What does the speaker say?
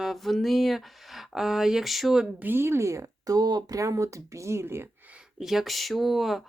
Вони, якщо білі, то прямо от білі. Якщо